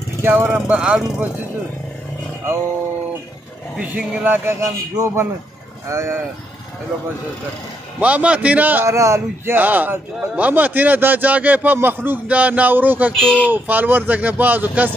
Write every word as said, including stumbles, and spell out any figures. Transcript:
पेशावर आन आड़ू बसस, او پشنگ علاقہ غان ژوب آن ایلو بسسک۔ ماما تینا، آلو بخارا، آلو چا۔ ہاں۔ ماما تینا دا جاگہ پا مخلوق دا نا ہروک آک تو فالوورز آک نا بھاز و کس۔